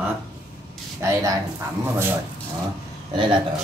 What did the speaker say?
Đó. Đây là thành phẩm mọi người. Đó. Đây là tượng.